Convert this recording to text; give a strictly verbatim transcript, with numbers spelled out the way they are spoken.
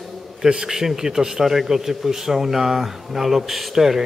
Te skrzynki to starego typu są na, na lobstery.